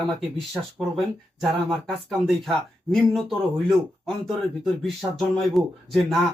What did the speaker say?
আমাকে বিশ্বাস করবেন, যারা আমার কাজ কাম দেখা নিম্নতর হইলেও অন্তরের ভিতর বিশ্বাস জন্মাইব যে না।